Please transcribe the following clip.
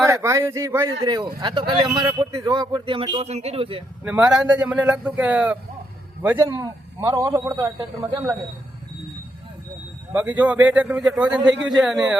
ભાઈઓ છે ઈ ભાઈઓ જ રહેવો. આ તો ખાલી અમારા પૂરતી જોવા પૂરતી અમે ટોસન કર્યું છે. અને મારા અંદાજે મને લાગતું કે વજન મારો ઓછો પડતો આ ટ્રેક્ટરમાં, કેમ લાગે? બાકી જો બે ટ્રેક્ટર વચ્ચે ટોચન થઈ ગયું છે અને.